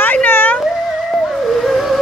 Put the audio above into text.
Bye now.